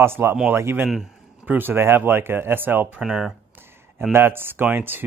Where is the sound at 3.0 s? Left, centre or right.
Centre.